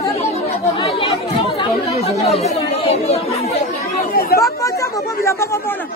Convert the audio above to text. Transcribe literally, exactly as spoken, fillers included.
Bapota bobo bilamba komona.